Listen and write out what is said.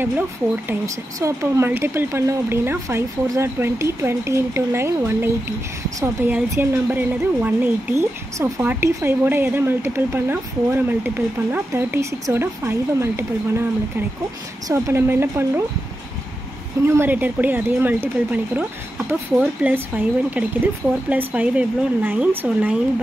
எவ்வளோ? 4 times. So அப்போ multiple பண்ணோம் அப்படின்னா 5 4 are 20, 20 into 9 180. So அப்போ எல்சிஎம் நம்பர் என்னது? 180. ஸோ 45ஓட எதை மல்டிபிள் பண்ணால்? 4ஐ மல்டிபிள் பண்ணால், 36ஓட 5ஐ மல்டிபிள் பண்ணால் நம்மளுக்கு கிடைக்கும். ஸோ அப்போ நம்ம என்ன பண்ணுறோம்? நியூமரேட்டர் கூட அதையே மல்டிபிள் பண்ணிக்கிறோம். அப்போ 4 + 5ன்னு கிடைக்கிது. 4 + 5 எவ்வளோ? 9. ஸோ 9.